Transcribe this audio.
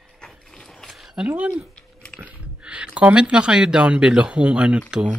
Ano nga? Comment nga kayo down below kung ano to.